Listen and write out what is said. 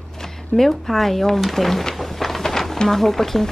Meu pai, ontem, uma roupa aqui em